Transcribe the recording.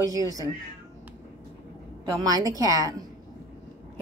Was using. Don't mind the cat.